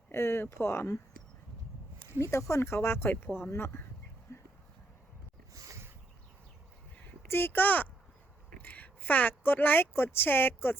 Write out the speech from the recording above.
เออ ผอม มีแต่คนเขาว่าข่อยผอมเนาะ จีก็ฝากกดไลค์ กดแชร์ กด